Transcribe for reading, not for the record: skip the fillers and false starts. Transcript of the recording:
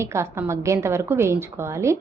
కాస్త మగ్గేంత వరకు వేయించుకోవాలి.